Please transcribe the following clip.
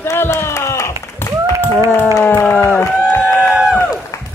Yeah.